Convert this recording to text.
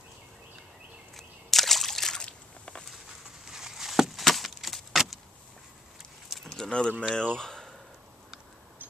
There's another male.